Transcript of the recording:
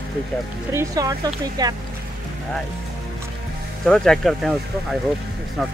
Free cap. Free shorts और free cap. चलो check करते हैं उसको। I hope it's not.